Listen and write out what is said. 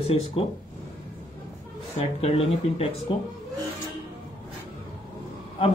से इसको सेट कर लेंगे पिनटेक्स को। अब।